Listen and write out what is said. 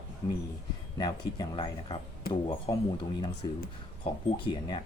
มีแนวคิดอย่างไรนะครับ ตัวข้อมูลตรงนี้หนังสือของผู้เขียนเนี่ย